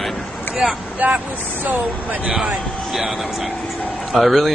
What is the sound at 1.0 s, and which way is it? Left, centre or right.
Speech, right.